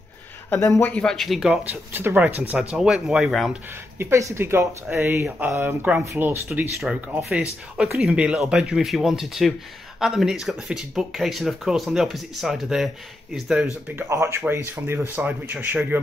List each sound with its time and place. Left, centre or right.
0.9 s speech: centre
1.5 s speech: right; by 3.5 s centre
4.0 s speech: right
7.3 s speech: centre
13.9 s speech: right